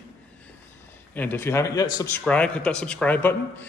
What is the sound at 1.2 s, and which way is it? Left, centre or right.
A man's voice, centre.